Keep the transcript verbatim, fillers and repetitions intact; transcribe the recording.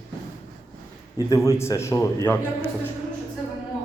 І дивитися, що, як. Я просто ж кажу, що це вимога.